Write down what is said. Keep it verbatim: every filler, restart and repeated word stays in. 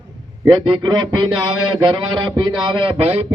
એ દીકરો પીને આવે, ઘરવાળા પીને આવે, ભાઈ.